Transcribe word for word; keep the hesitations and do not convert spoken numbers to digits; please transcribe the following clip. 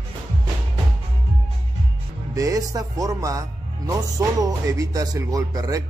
De esta forma, no solo evitas el golpe recto,